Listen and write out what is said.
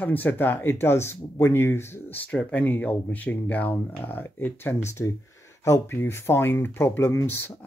Having said that, it does, when you strip any old machine down, it tends to help you find problems.